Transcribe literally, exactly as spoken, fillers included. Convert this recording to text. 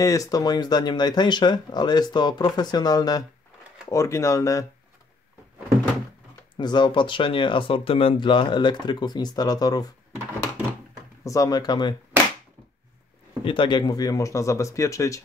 Nie jest to moim zdaniem najtańsze, ale jest to profesjonalne, oryginalne zaopatrzenie, asortyment dla elektryków, instalatorów. Zamykamy. I tak jak mówiłem, można zabezpieczyć.